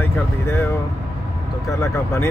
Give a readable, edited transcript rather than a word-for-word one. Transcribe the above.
Like al video, tocar la campanita.